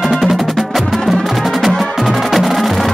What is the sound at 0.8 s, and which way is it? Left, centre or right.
Music, centre.